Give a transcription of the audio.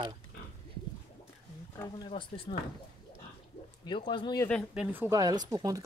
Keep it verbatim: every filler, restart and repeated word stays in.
Não caiu um negócio desse não. E eu quase não ia vermifugar elas por conta.